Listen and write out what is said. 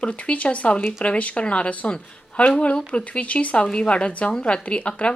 पृथ्वीच्या सावलीत प्रवेश करणार असून हळूहळू पृथ्वीची सावली वाढत जाऊन रात्री 11.